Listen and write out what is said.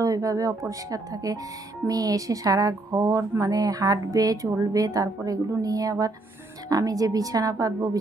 এভাবে অপরিষ্কার থাকে, মেয়ে এসে সারা ঘর মানে হাঁটবে চলবে, তারপর এগুলো নিয়ে আবার আমি যে বিছানা পাতবো।